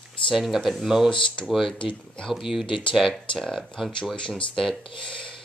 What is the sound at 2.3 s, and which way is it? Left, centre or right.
Speech, centre.